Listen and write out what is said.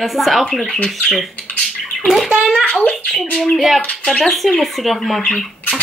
Das ist auch Lippenstift. Ich möchte einmal ausprobieren. Ja, aber das hier musst du doch machen.